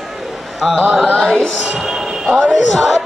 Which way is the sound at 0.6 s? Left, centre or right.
Centre.